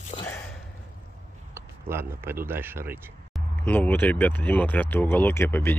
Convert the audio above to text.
Ладно, пойду дальше рыть. Ну вот, ребята, демократы, уголок я победил.